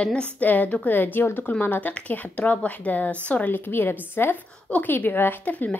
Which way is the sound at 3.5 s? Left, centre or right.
Left.